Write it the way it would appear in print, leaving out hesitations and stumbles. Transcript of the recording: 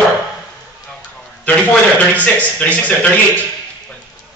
34 there, 36, 36 there, 38.